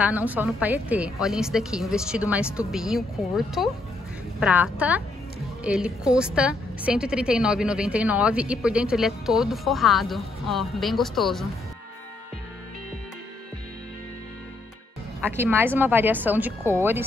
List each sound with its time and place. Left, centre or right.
0.0 s a woman's voice: centre
15.1 s a woman's voice: centre